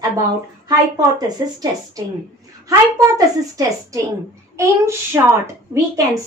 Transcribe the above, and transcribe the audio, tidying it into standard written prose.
About hypothesis testing. Hypothesis testing, in short, we can